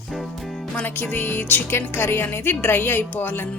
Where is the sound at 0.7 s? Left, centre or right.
Left.